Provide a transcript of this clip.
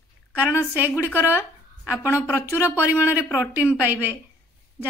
କାରଣ ସେଗୁଡ଼ିକର ଆପଣ ପ୍ରଚୁର ପରିମାଣରେ ପ୍ରୋଟିନ୍ ପାଇବେ।